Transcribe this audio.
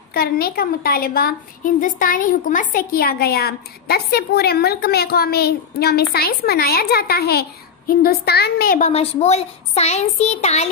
करने का मुतालबा हिंदुस्तानी हुकूमत से किया गया। तब से पूरे मुल्क में कौमी यौम साइंस मनाया जाता है। हिंदुस्तान में बमशमूल साइंसी।